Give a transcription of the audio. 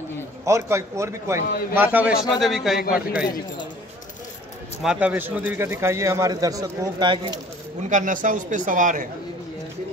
और कोई और भी कॉइन माता वैष्णो देवी का एक बार दिखाइए, माता वैष्णो देवी का दिखाइए हमारे दर्शकों को, कहा कि उनका नशा उस पर सवार है।